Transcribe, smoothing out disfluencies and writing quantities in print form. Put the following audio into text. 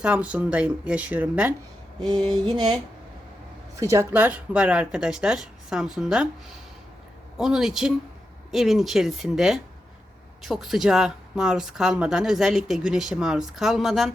Samsun'dayım, yaşıyorum ben. Yine sıcaklar var arkadaşlar Samsun'da. Onun için evin içerisinde çok sıcağa maruz kalmadan, özellikle güneşe maruz kalmadan.